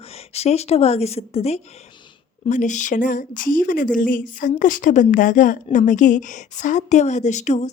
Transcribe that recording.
ಶ್ರೇಷ್ಠವಾಗಿಸುತ್ತದೆ. ಮನುಷ್ಯನ ಜೀವನದಲ್ಲಿ ಸಂಕಷ್ಟ ಬಂದಾಗ ನಮಗೆ ಸಾಧ್ಯವಾದಷ್ಟು.